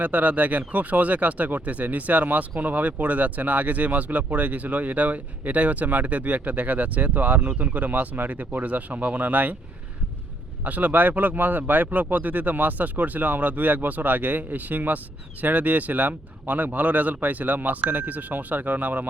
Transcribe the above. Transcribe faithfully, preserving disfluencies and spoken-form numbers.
তারা দেখেন খুব সহজে কাজটা করতেছে, নিচে আর মাছ কোনোভাবে পড়ে যাচ্ছে না। আগে যে মাছগুলো পড়ে গেছিলো এটা এটাই হচ্ছে মাটিতে দুই একটা দেখা যাচ্ছে। তো আর নতুন করে মাছ মাটিতে পড়ে যাওয়ার সম্ভাবনা নাই। আসলে বায়োফ্লক মাছ বায়োফ্লক পদ্ধতিতে মাছ চাষ করছিলাম আমরা দুই এক বছর আগে, এই শিং মাছ ছেড়ে দিয়েছিলাম, অনেক ভালো রেজাল্ট পাইছিলাম। মাঝখানে কিছু সমস্যার কারণে আমরা।